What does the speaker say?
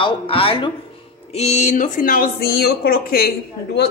Alho. E no finalzinho eu coloquei